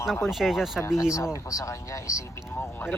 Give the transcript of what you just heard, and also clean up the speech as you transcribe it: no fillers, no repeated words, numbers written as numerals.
Ng konsensya sabihin mo. Sabi ko sa kanya, isipin mo kung ano.